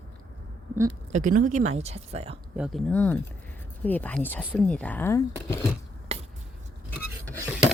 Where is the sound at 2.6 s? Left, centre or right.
Centre.